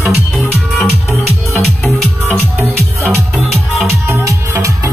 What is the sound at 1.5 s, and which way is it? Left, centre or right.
Music, centre.